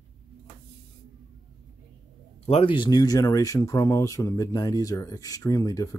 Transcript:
A lot of these new generation promos from the mid-90s are extremely difficult.